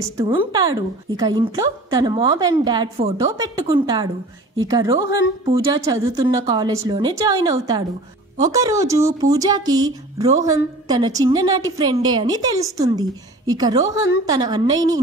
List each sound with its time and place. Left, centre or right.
0.2 s a woman's voice: centre